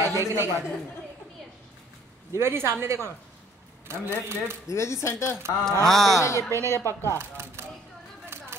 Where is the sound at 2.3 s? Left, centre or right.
Right.